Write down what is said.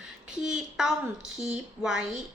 ที่ต้อง keep ไว้